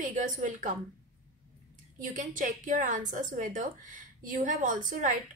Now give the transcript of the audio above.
Figures will come. You can check your answers whether you have also write.